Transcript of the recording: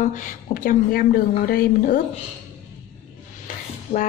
100 g đường vào đây mình ướp. Và.